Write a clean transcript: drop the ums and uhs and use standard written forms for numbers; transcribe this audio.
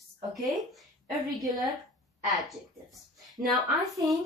Okay, irregular adjectives. Now I think.